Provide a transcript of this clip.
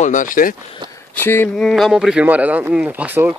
Molnar, știi? Și am oprit filmarea, dar nu pasă.